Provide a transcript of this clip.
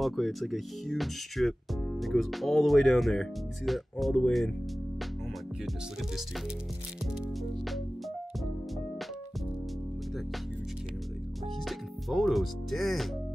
Walkway, it's like a huge strip that goes all the way down there. You see that? All the way in. Oh my goodness, look at this dude. Look at that huge camera. Oh, he's taking photos, dang.